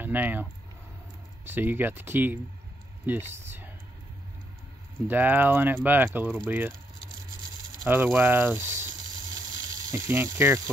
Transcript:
Now. So you got to keep just dialing it back a little bit. Otherwise, if you ain't careful,